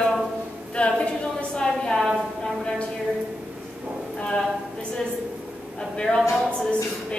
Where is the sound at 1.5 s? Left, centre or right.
Centre.